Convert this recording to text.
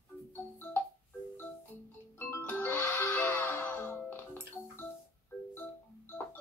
(no speech)